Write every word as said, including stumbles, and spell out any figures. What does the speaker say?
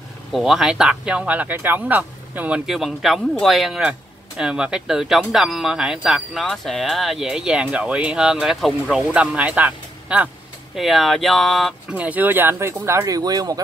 Của hải tặc chứ không phải là cái trống đâu, nhưng mà mình kêu bằng trống quen rồi. À, và cái từ trống đâm hải tặc nó sẽ dễ dàng gọi hơn là cái thùng rượu đâm hải tặc ha. Thì à, do ngày xưa giờ anh Phi cũng đã review một cái.